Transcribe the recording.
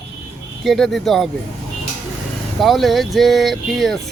কেটে দিতে হবে। তাহলে যে